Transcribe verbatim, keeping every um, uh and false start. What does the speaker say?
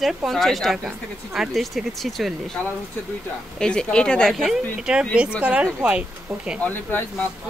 পঞ্চাশ টাকা, আটত্রিশ থেকে ছিচল্লিশ। কালার হচ্ছে দুইটা। এই যে এটা দেখেন, এটার base colour white. Okay, only price মাত্র।